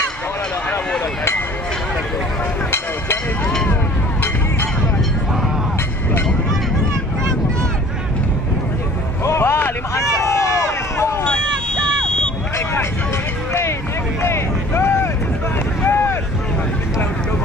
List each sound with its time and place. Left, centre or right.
9.4 s a sound: left
9.9 s run: left
11.2 s vehicle: centre
13.5 s a sound: left
14.2 s vehicle: left
15.8 s boat: left